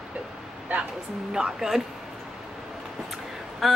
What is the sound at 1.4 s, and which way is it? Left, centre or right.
Speech, centre.